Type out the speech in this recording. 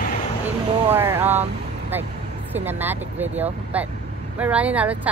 A more like cinematic video, but we're running out of time.